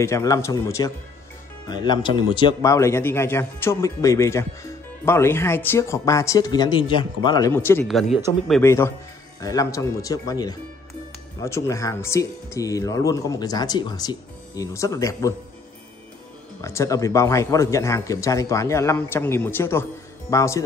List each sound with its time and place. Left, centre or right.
0.0 s a man's voice: centre
16.6 s a man's voice: centre